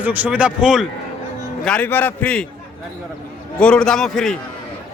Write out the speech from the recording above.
সুযোগ সুবিধা ফুল, গাড়ি ভাড়া ফ্রি, গরুর দামও ফ্রি।